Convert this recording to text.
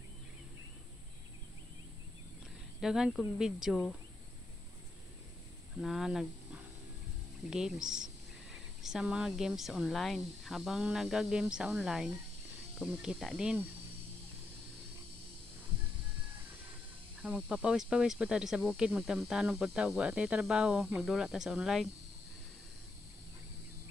Daghan kog video na nag games sa mga games online. Habang naga-game sa online, kumikita din. Magpapawis-pawis po ta sa bukid, magtamtanom po ta, ug wala tay trabaho, magdula ta sa online.